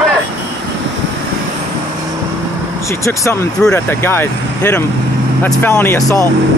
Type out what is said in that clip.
She took something and threw it at the guy, hit him. That's felony assault.